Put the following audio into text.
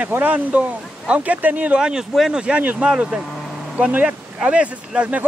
Mejorando, aunque he tenido años buenos y años malos, cuando ya a veces las mejores.